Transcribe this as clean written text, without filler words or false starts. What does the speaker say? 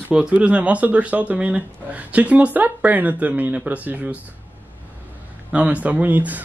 Musculaturas, né? Mostra a dorsal também, né? Tinha que mostrar a perna também, né? Pra ser justo. Não, mas tá bonito.